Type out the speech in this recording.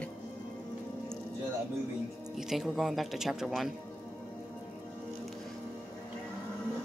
Yeah, I'm moving. You think we're going back to chapter 1?